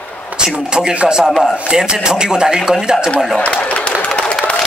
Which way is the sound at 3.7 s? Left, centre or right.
Left.